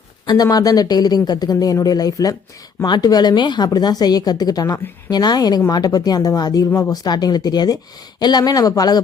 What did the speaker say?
அந்த மாதிரி தான் இந்த டெய்லரிங் கற்றுக்கிறது என்னுடைய லைஃப்பில். மாட்டு வேலையுமே அப்படி தான் செய்ய கற்றுக்கிட்டேனா. ஏன்னா எனக்கு மாட்டை பற்றி அந்த அதிகமாக ஸ்டார்டிங்கில் தெரியாது. எல்லாமே நம்ம பழக.